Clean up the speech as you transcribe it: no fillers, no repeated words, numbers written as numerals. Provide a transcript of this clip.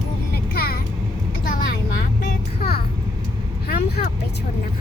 มุมนะคะอันตรายมากเลยค่ะ ห้ามขับไปชนนะคะ